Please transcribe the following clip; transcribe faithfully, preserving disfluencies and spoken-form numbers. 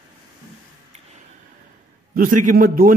दुसरी किंमत दोन.